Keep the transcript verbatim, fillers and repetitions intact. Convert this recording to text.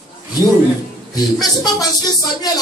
Yóò rí. Mais ce n'est pas parce que Samuel.